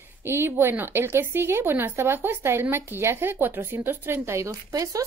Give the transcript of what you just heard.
Y bueno, el que sigue, bueno, hasta abajo está el maquillaje de 432 pesos.